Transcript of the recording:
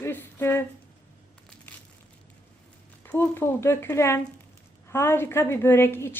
Üstü pul pul dökülen harika bir börek.